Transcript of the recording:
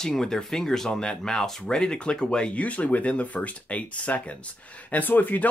With their fingers on that mouse, ready to click away, usually within the first 8 seconds. And so if you don't